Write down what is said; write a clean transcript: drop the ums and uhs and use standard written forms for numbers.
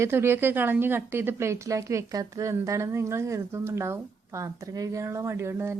തൊലിയൊക്കെ കളഞ്ഞ് കട്ട് ചെയ്ത് പ്ലേറ്റിലാക്കി വെക്കാത്തത് എന്താണെന്ന് നിങ്ങൾ കരുതുന്നുണ്ടാവും. പാത്രം കഴുകാനുള്ള മടികൊണ്ട് തന്നെ.